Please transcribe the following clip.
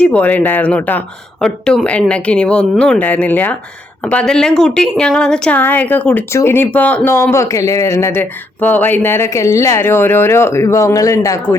പോലെ ഉണ്ടായിരുന്നു കേട്ടോ. ഒട്ടും എണ്ണക്കിനിവൊന്നും ഉണ്ടായിരുന്നില്ല. അപ്പോൾ അതെല്ലാം കൂട്ടി ഞങ്ങളങ്ങ് ചായയൊക്കെ കുടിച്ചു. ഇനിയിപ്പോൾ നോമ്പൊക്കെ അല്ലേ വരുന്നത്, അപ്പോൾ വൈകുന്നേരമൊക്കെ എല്ലാവരും ഓരോരോ വിഭവങ്ങൾ ഉണ്ടാക്കൂലേ.